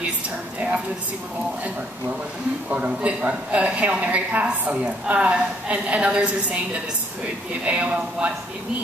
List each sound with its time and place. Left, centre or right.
2.7 s a woman's voice: right